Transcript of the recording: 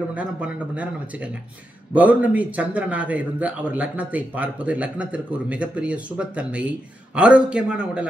மணி நேரம் 12 மணி நேரம் வச்சுக்கோங்க. பௌர்ணமி சந்திரனாக இருந்து அவர் லக்னத்தை பார்ப்பது லக்னத்திற்கு ஒரு மிகப்பெரிய சுபத்தன்மையை, ஆரோக்கியமான உடல்.